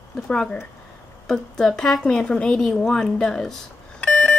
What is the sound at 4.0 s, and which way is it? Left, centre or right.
Beep, centre.